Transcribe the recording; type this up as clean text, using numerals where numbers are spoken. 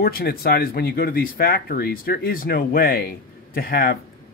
Fortunate side is when you go to these factories, there is no way to have